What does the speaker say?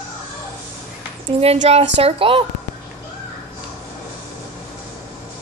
You gonna draw a circle?